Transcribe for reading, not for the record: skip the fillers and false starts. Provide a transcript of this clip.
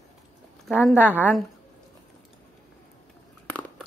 Dahan-dahan.